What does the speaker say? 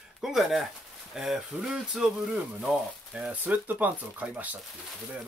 今回ね、フルーツオブルームの、スウェットパンツを買いましたっていうことで、